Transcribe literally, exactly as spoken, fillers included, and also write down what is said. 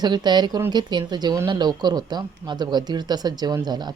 सगळी तयारी करून घेतली ना तर जेवण ना लवकर होतं. माझं बघा दीड तासात जेवण झालं.